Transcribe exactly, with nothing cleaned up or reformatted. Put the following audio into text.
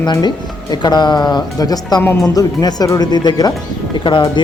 ఉందండి. ఇక్కడ ధ్వజస్తంభం ముందు విఘ్నేశ్వరుడి దగ్గర ఇక్కడ.